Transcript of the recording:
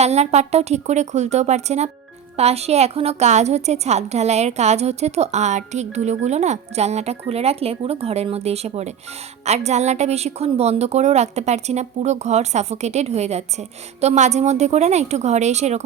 জানলার পাটটাও ঠিক করে খুলতেও পারছে না। পাশে এখনও কাজ হচ্ছে, ছাদ ঢালাইয়ের কাজ হচ্ছে তো, আর ঠিক ধুলোগুলো না জানলাটা খুলে রাখলে পুরো ঘরের মধ্যে এসে পড়ে। আর জানলাটা বেশিক্ষণ বন্ধ করেও রাখতে পারছি না, পুরো ঘর সাফোকেটেড হয়ে যাচ্ছে। তো মাঝে মধ্যে করে না একটু ঘরে এসে এরকম।